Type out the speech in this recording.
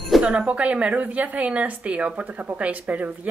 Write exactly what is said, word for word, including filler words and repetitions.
Το να πω καλημερούδια θα είναι αστείο, οπότε θα πω καλησπερούδια.